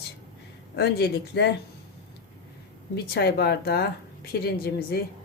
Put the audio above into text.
Öncelikle bir çay bardağı pirincimizi.